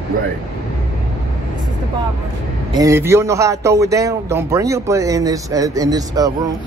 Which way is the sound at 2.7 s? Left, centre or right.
Centre.